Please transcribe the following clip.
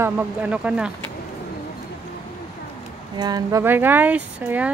Mag ano ka na. Ayan, bye-bye guys. Ayan.